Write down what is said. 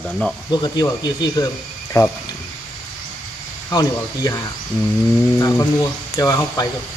เนาะ ปกติออกตี 4 ครึ่ง ครับ เฮานี่ออกตี 5 คนมัวแต่ว่าเฮาไปก็